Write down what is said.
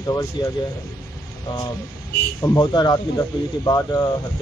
Recover किया गया है। संभवतः रात में 10 बजे के बाद हत्या।